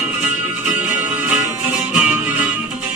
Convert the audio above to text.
(no speech)